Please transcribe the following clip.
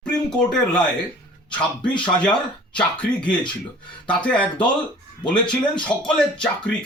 Supreme কোর্টের রায়ে 26,000 চাকরি গিয়েছিল। তাতে একদল বলেছিলেন সকলের চাকরি।